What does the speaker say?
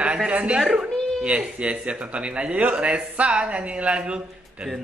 Aja nih. Baru nih. Yes, tontonin aja yuk Ressa nyanyi lagu.